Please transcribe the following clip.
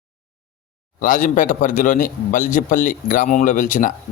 రాజంపేట పరిధిలోని బలిజిపల్లి గ్రామంలో వెలిచిన.